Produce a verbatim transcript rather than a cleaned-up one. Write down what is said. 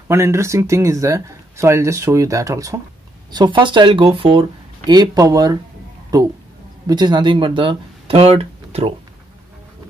One interesting thing is there, so I'll just show you that also. So first I'll go for a power two, which is nothing but the third throw.